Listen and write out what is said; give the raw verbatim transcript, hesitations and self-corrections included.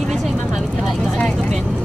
ไม่ใช่มหาวิทยาลัยก็อันนี้ก็เป็น